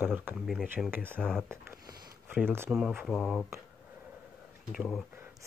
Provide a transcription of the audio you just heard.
Colour combination के साथ frills नुमा फ्रॉक जो।